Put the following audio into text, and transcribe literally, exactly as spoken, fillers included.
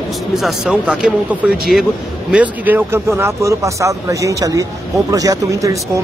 Customização, tá? Quem montou foi o Diego, o mesmo que ganhou o campeonato ano passado pra gente ali com o projeto Winter is Coming.